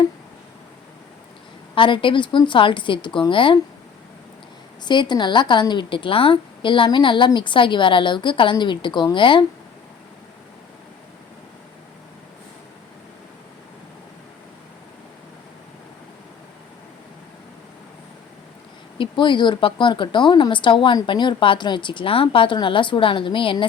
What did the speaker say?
அரை table spoon salt சேர்த்துக்கோங்க. சேர்த்து நல்லா கலந்து விட்டுக்கலாம். எல்லாமே நல்லா மிக்ஸ் ஆகி வர அளவுக்கு கலந்து விட்டுக்கோங்க. இப்போது இது ஒரு பக்கம் இருக்கட்டும். நம்ம ஸ்டவ் ஆன் பண்ணி ஒரு பாத்திரம் வச்சுக்கலாம். பாத்திரம் நல்லா சூடானதுமே எண்ணெய்.